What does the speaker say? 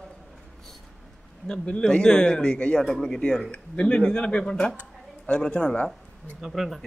என்ன பில்லு வந்து இப்படி கையாட்டக்குள்ள கெட்டியா இருக்கு. பில்லு நீ தானே பே பண்ற? அது பிரச்சனை இல்லை. அப்புறம் என்ன?